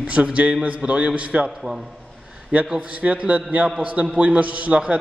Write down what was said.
Przywdziejmy zbroję światła. Jako w świetle dnia postępujmy szlachetnie.